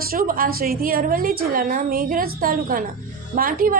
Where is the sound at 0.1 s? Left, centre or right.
Right.